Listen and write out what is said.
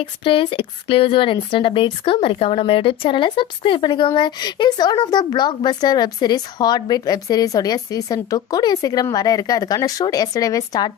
Express exclusive and instant அப்டேட்ஸ்க்கு மறக்காம நம்ம YouTube சேனலை சப்ஸ்கிரைப் பண்ணிக்கோங்க. It's one of the blockbuster web series Heartbeat web series உடைய season 2 கூடிய சீக்கிரம் வர இருக்கு. அதுக்கான ஷூட் எஸ்டர்டேவே ஸ்டார்ட்.